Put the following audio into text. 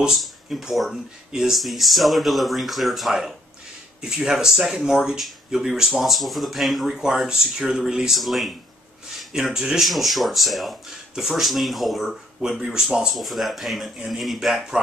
Most important is the seller delivering clear title. If you have a second mortgage, you'll be responsible for the payment required to secure the release of lien. In a traditional short sale, the first lien holder would be responsible for that payment and any back property.